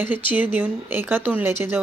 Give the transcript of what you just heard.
असे चीर देऊन एका तोंडल्याचे जवळ.